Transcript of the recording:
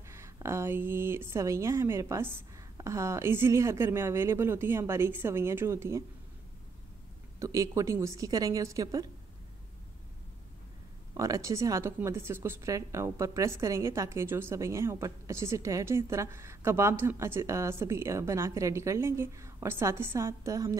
ये सवैयाँ हैं मेरे पास, हाँ, इजीली हर घर में अवेलेबल होती है, बारीक सवैयाँ जो होती हैं। तो एक कोटिंग उसकी करेंगे उसके ऊपर और अच्छे से हाथों की मदद से उसको स्प्रेड ऊपर प्रेस करेंगे ताकि जो सवैयाँ हैं ऊपर अच्छे से ठहर जाएँ। इस तरह कबाब हम सभी बना के रेडी कर लेंगे। और साथ ही साथ हमने।